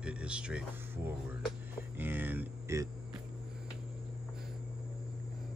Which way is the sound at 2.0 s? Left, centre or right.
Centre.